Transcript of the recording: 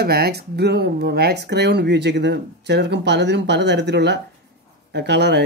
Wax crayon ഉപയോഗിച്ചേക്കുന്നത് ചിലർക്കും പലതിനും പലതരത്തിലുള്ള colour.